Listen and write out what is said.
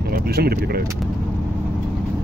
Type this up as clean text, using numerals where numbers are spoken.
پوزیشن مجھے پکڑا ہے۔